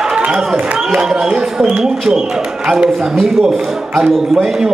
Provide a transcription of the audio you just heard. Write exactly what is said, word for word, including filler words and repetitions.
Gracias. Y agradezco mucho a los amigos, a los dueños.